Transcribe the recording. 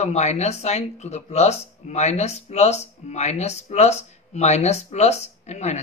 Minus sign to the plus, minus plus, minus plus, minus plus and minus.